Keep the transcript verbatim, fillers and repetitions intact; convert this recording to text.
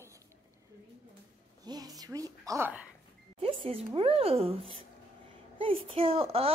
Yes, we are. This is Ruth. Let's tell